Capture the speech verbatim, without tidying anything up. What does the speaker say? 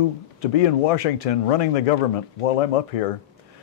To be in Washington running the government while I'm up here.